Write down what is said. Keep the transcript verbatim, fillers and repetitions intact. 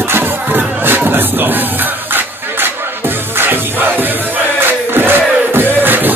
Let's go.